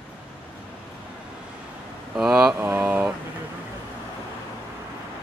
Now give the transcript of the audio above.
Uh-oh.